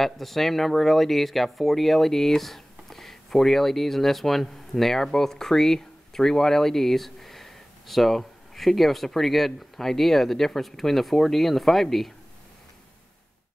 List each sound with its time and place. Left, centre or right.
0.0 s speech: centre